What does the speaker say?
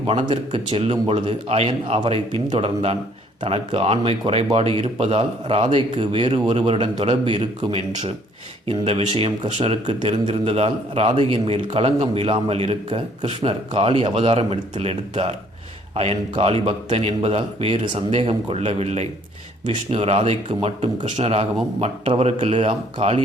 வனத்திற்கு செல்லும் பொழுது அயன் அவரை பின்தொடர்ந்தான். தனக்கு ஆண்மை குறைபாடு இருப்பதால் ராதைக்கு வேறு ஒருவருடன் தொடர்பு இருக்கும் என்று. இந்த விஷயம் கிருஷ்ணருக்கு தெரிந்திருந்ததால் ராதையின் மேல் களங்கம் விழாமல் இருக்க கிருஷ்ணர் காளி அவதாரம் எடுத்தார். அயன் காளி பக்தன் என்பதால் வேறு சந்தேகம் கொள்ளவில்லை. விஷ்ணு ராதைக்கு மட்டும் கிருஷ்ணராகவும் மற்றவருக்கெல்லாம் காளி.